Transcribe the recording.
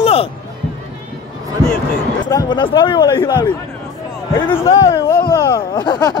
والله. صديقي. نصراوي ولا هلالي؟ اي نصراوي والله.